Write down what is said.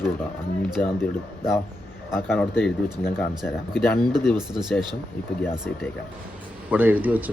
കേട്ടോ. 5-ാം തീയതി ആ കാണുന്നിടത്ത് എഴുതി വെച്ചിട്ട് ഞാൻ കാണിച്ചു തരാം. നമുക്ക് 2 ദിവസത്തിന് ശേഷം ഇപ്പോൾ ഗ്യാസ് കിട്ടിയേക്കാം. ഇവിടെ എഴുതി വെച്ചിട്ടുണ്ട്.